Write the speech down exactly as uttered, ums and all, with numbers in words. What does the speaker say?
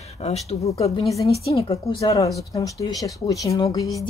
чтобы как бы не занести никакую заразу, потому что ее сейчас очень много везде.